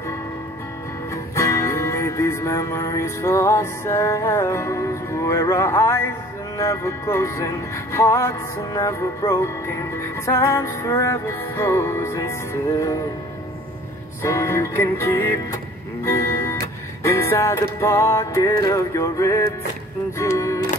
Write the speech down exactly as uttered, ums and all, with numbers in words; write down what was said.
We made these memories for ourselves, where our eyes are never closing, hearts are never broken, time's forever frozen still. So you can keep me inside the pocket of your ripped jeans.